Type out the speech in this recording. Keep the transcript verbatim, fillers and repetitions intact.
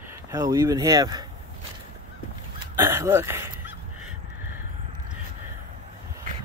Hell, we even have, look.